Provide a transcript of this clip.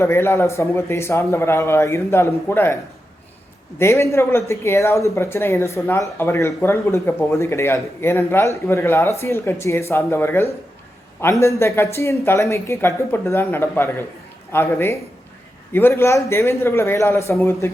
வேளாளர் சமூகத்தை சார்ந்தவராக இருந்தாலும் கூட தேவேந்திரகுலத்துக்கு ஏதாவது பிரச்சனை என்று சொன்னால் அவர்கள் குரல் கொடுக்கப் போவது கிடையாது. ஏனென்றால் இவர்கள் அரசியல் கட்சியை சார்ந்தவர்கள், அந்தந்த கட்சியின் தலைமைக்கு கட்டுப்பட்டு தான் நடப்பார்கள். ஆகவே இவர்களால் தேவேந்திரகுல வேளாளர் சமூகத்துக்கு